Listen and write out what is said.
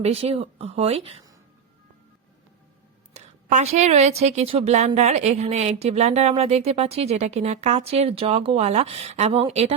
বেশি হই। পাশেই রয়েছে কিছু ব্লেন্ডার। এখানে একটি ব্লেন্ডার আমরা দেখতে পাচ্ছি যেটা কিনা কাচের জগওয়ালা এবং এটা।